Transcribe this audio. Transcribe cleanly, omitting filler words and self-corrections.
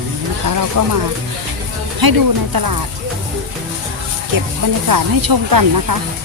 นะคะเราก็มา ให้ดูในตลาด เก็บบรรยากาศให้ชมกันนะคะ